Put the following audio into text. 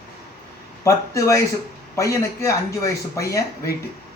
10 வயசு பையனுக்கு 5 வயசு பையன் வெயிட்டு.